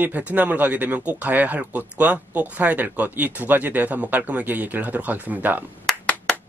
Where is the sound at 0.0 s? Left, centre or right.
Right.